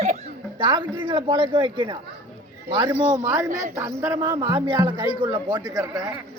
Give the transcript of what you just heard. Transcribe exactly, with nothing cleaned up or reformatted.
டாக்டருங்களை பொழைக்க வைக்கணும். மருமோ மாருமே தந்திரமா மாமியால கைக்குள்ள போட்டுக்கிறத.